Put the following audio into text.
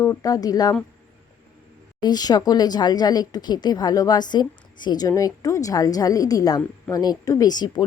দিলাম। এই সকলে ঝাল ঝাল একটু খেতে ভালোবাসে, সেজন্য একটু ঝাল ঝালই দিলাম, মানে একটু বেশি।